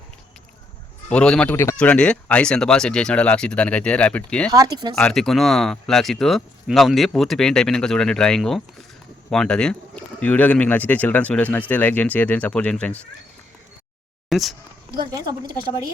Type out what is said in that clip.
ఓ రోజు మట్టుకు చూడండి, ఐస్ ఎంత బాగా సెట్ చేసినాడు లాక్షిత్ దానికైతే ర్యాపిడ్కి. హార్దిక్ ఫ్రెండ్స్. ఆర్తికును లాక్షిత్ ఇంకా ఉంది. పూర్తి పెయింట్ అయిపోయినాక చూడండి, డ్రాయింగ్ బాగుంటుంది. ఈ వీడియో మీకు నచ్చితే, చిల్డ్రన్స్ వీడియోస్ నచ్చితే లైక్ చేయండి, షేర్ చేయండి, సపోర్ట్ చేయండి ఫ్రెండ్స్. ఇదిగోండి ఫ్రెండ్స్, అప్పటి నుంచి కష్టపడి.